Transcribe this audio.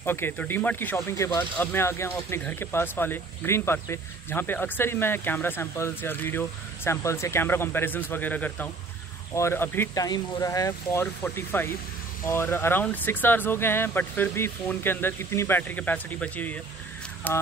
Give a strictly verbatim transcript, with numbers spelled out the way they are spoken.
Okay, तो D mart की shopping के बाद अब मैं आ गया हूँ अपने घर के पास वाले ग्रीन पार्क पे, जहाँ पे अक्सर ही मैं कैमरा सैम्पल्स या वीडियो सैम्पल्स या कैमरा कंपैरिजन्स वगैरह करता हूँ। और अभी टाइम हो रहा है four forty five और around six hours हो गए हैं, बट फिर भी फ़ोन के अंदर इतनी बैटरी कैपेसिटी बची हुई है।